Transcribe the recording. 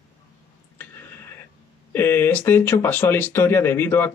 Este hecho pasó a la historia debido a